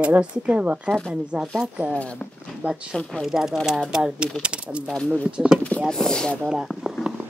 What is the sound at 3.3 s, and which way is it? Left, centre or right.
Speech, centre.